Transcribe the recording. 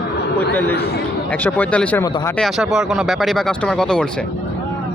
45। 145-এর মতো। হাটে আসার পর কোনো ব্যাপারী বা কাস্টমার কত বলছে?